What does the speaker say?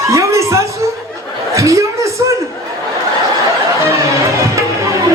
एवढी सासू आणि एवढी सून.